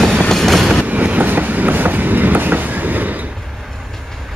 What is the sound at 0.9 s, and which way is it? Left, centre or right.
Train, right.